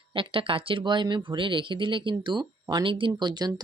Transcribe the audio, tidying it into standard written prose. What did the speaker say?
একটা কাচের বয়ামে ভরে রেখে দিলে কিন্তু অনেক দিন পর্যন্ত।